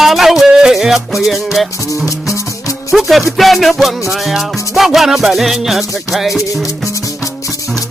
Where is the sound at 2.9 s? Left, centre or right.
Centre.